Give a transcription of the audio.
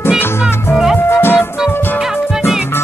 का शौक हो तो क्या करेगा।